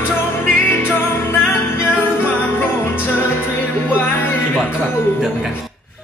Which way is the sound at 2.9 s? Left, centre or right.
Left.